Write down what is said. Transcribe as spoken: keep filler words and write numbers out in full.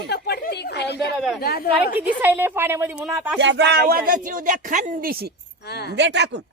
कारण की दिसायले पाण्यामध्ये म्हणून आता अशीच त्याचा आवाजच टाकायची. येऊ द्या खानदिशी, दे टाकून.